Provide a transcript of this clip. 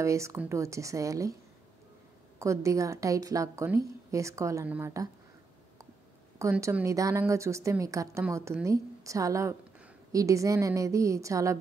వేసుకుంటూ వచ్చేసేయాలి. కొద్దిగా టైట్ లాక్కొని వేసుకోవాలన్నమాట. కొంచెం నిదానంగా చూస్తే మీకు అర్థమవుతుంది. చాలా ఈ డిజైన్ అనేది చాలా.